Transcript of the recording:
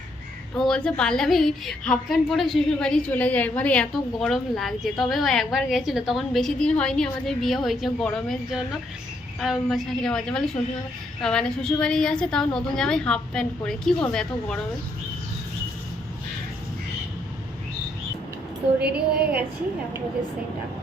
ও বলছে পারলে আমি হাফ প্যান্ট পরে শ্বশুর বাড়ি চলে যাই, মানে এত গরম লাগছে। তবে ও একবার গেছিলো, তখন বেশি দিন হয়নি আমাদের বিয়ে হয়েছে, গরমের জন্য। আর আমার শাশুড়ি বলছে, মানে শ্বশুরবাড়ি যাচ্ছে তাও নতুন জামাই হাফ প্যান্ট পরে কী করবে এত গরমে। তো রেডি হয়ে গেছি, এখন হচ্ছে সেন্ট।